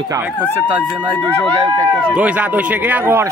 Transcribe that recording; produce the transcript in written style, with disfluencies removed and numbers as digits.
Como é que você tá dizendo aí do jogo aí? O que é que você 2-2, cheguei agora.